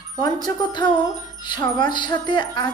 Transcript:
পঞ্চকথাও সবার সাথে।